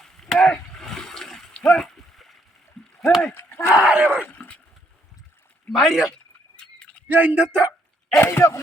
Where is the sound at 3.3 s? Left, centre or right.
Left.